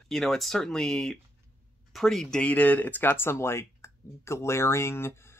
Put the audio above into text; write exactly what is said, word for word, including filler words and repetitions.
You know, it's certainly pretty dated. It's got some like glaring